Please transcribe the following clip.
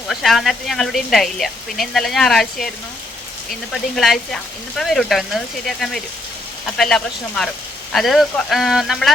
പക്ഷെ ആ നേരത്തെ ഞങ്ങളിവിടെ ഉണ്ടായില്ല. പിന്നെ ഇന്നലെ ഞായറാഴ്ചയായിരുന്നു, ഇന്നിപ്പോൾ തിങ്കളാഴ്ച. ഇന്നിപ്പോൾ വരും കേട്ടോ, ഇന്ന് ശരിയാക്കാൻ വരും. അപ്പം എല്ലാ പ്രശ്നവും മാറും. അത് നമ്മൾ.